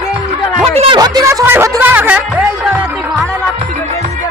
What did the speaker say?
ভর্তি কর, ভর্তি কর, সবাই ভর্তি কর ওকে। এই।